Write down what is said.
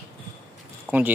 Kunji.